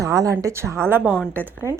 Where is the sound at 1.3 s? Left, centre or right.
Right.